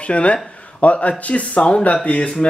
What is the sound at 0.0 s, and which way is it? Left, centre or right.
Speech, left.